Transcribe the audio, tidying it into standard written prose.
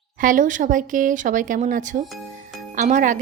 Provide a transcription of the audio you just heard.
Hello সবাইকে, সবাই কেমন আছো? আমার আগে।